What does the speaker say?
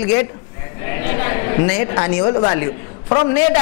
Get net annual value. From net.